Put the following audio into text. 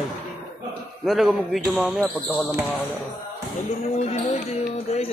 Meron ko mag-video mamaya pag ako na makakalaro. Laro din.